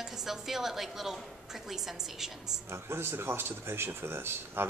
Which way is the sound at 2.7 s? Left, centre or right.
Right.